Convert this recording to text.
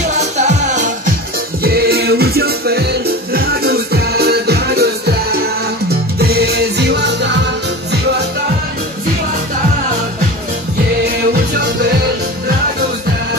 Ta, eu îți ofer dragostea, dragostea. De ziua ta, ziua ta, ziua ta, eu îți ofer dragostea.